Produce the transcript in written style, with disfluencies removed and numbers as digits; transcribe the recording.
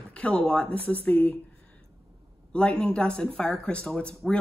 Killawatt. This is the Lightning Dust and Fire Crystal. It's